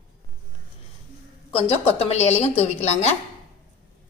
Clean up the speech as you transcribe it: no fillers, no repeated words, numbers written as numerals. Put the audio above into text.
கொஞ்சம் கொத்தமல்லி இலையும் தூவிக்கலாங்க.